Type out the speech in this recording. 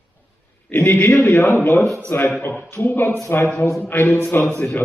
In Nigeria läuft seit Oktober 2021,